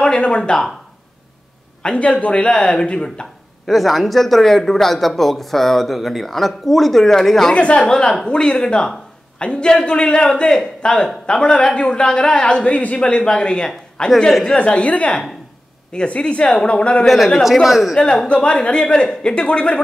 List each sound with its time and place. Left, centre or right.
0.0 s speech: left
1.8 s a man's voice: left
3.6 s speech: centre
7.5 s a man's voice: left
14.6 s a man's voice: left
17.6 s speech: centre
17.9 s a man's voice: centre